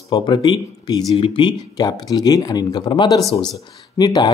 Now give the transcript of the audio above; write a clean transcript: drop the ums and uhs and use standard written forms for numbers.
Property, PGBP, capital gain and income from other source. ഇനി tax.